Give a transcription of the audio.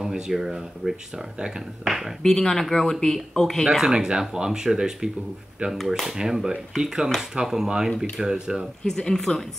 Long as you're a rich star, that kind of stuff, right? Beating on a girl would be okay now. That's an example. I'm sure there's people who've done worse than him, but he comes top of mind because he's the influence.